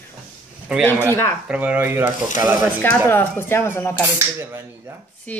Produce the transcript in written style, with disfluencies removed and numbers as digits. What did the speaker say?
Proviamola. Va. Proverò io la coca alla vaniglia. La scatola la spostiamo, se no cade. Questa è vaniglia? Sì.